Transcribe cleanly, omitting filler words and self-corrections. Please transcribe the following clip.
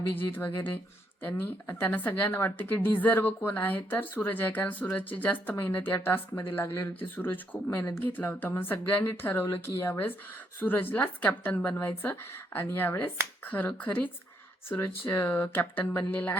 अभिजित वगैरे त्यांना सगळ्यांना वाटतं की डिझर्व कोण आहे तर सूरज आहे, कारण सूरजची जास्त मेहनत या टास्कमध्ये लागलेली होती. सूरज खूप मेहनत घेतला होता, म्हणून सगळ्यांनी ठरवलं की यावेळेस सूरजलाच कॅप्टन बनवायचं आणि यावेळेस खरोखरीच सूरज कॅप्टन बनलेला.